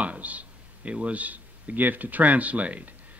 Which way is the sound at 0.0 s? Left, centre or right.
Right.